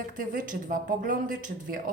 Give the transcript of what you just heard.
Perspektywy, czy dwa poglądy, czy dwie.